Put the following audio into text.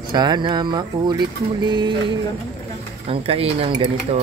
Sana maulit muli ang kainang ganito.